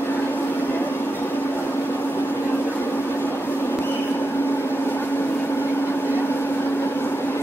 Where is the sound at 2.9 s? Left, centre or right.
Left.